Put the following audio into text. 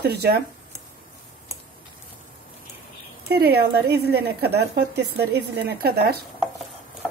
Karıştıracağım. Tereyağlar ezilene kadar, patatesler ezilene kadar.